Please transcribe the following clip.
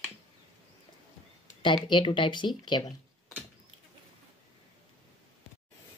Type A to type C cable.